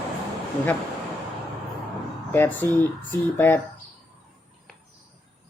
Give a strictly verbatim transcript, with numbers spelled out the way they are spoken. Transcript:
นี่ครับ แปดสี่สี่แปด